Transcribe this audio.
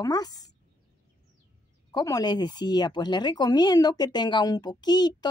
Más. Como les decía, pues les recomiendo que tenga un poquito.